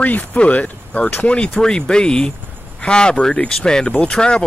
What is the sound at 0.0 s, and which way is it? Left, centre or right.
Speech, left.